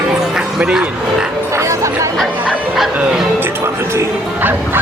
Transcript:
ไม่ได้ยิน อันนี้เราทำได้เหมือนกัน เออ Tais-toi, petit.